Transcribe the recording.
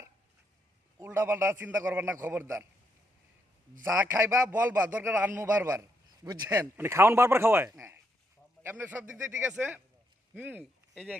উল্টা পাল্টা চিন্তা করবেন না, খবরদার। যা খাইবা বলবা, দরকার আনমু বারবার, বুঝছেন? মানে খাওয়ান বারবার খাওয়ায়। হ্যাঁ, এমনি সব দিক দিয়ে ঠিক আছে। এই যে।